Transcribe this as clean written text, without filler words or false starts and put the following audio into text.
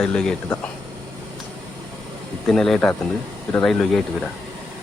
Railway gate the ಇತ್ತಿನ late ಆತಂದು ಪಿರ railway gate ಪಿರ.